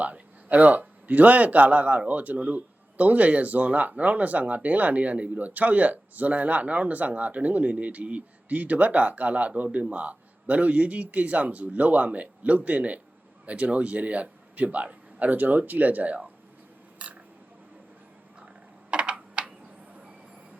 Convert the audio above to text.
ပါတယ်အဲ့တော့ဒီတော့ရဲ့ကာလကတော့ကျွန်တော်တို့30ရက်ဇွန်လ2025တင်းလာနေ့ကနေပြီးတော့6ရက်ဇွန်လ2025တနင်္ဂနွေနေ့အထိဒီတပတ်တာကာလတော့အတွင်းမှာဘယ်လိုရေးကြီးကိစ္စမဆိုလုပ်ရမယ်လုပ်တဲ့နဲ့ကျွန်တော်တို့ရဲရဖြစ်ပါတယ်အဲ့တော့ကျွန်တော်တို့ကြည့်လိုက်ကြရအောင်။